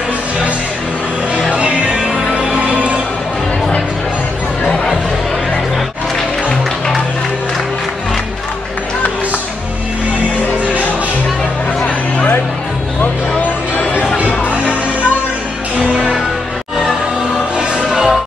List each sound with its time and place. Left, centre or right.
2.0 s music: centre
2.6 s music: right
13.4 s music: left
17.6 s music: centre